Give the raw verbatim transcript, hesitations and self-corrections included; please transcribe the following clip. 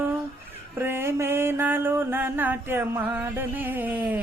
ప్రేమే నాలో నా నాట్యమాడనే.